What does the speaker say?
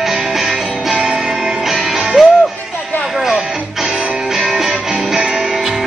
Woo! Get that cowgirl!